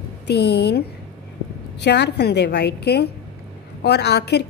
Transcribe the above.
3, 4 फंदे वाइट के और आखिर।